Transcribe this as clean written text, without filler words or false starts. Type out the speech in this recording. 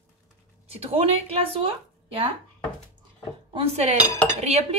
Zitrone-Glasur, ja. Unsere Rüebli.